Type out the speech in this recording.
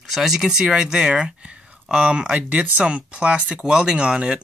So as you can see right there, I did some plastic welding on it.